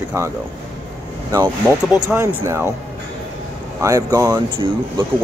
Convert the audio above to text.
Chicago. Now, multiple times now, I have gone to look away.